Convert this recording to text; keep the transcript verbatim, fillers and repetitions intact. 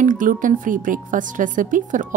Gluten free breakfast recipe for.